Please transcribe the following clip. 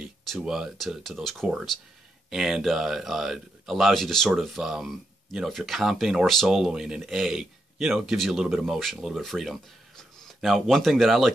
To those chords, and allows you to sort of, you know, if you're comping or soloing in A, you know, it gives you a little bit of motion, a little bit of freedom. Now, one thing that I like